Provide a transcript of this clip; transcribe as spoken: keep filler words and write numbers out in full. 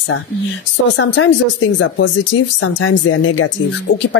Mm-hmm. So sometimes those things are positive, sometimes they are negative. Mm-hmm. Ukipa.